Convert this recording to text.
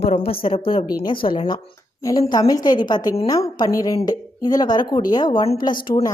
ரொம்ப சிறப்பு அப்படின்னே சொல்லலாம். மேலும் தமிழ் தேதி பார்த்திங்கன்னா 12. இதில் வரக்கூடிய 1 + 2.